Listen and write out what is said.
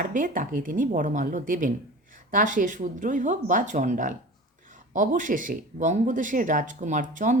পারবে তাকেই তিনি বরমাল্য দেবেন, তা সে শূদ্রই হোক বা চণ্ডাল। অবশেষে বঙ্গদেশের রাজকুমার চন্দ্র।